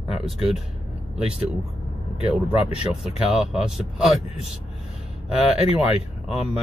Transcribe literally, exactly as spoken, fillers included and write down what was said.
That was good. At least it will get all the rubbish off the car, I suppose. Uh, anyway, I'm.